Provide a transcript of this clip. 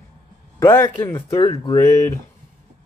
Back in the third grade,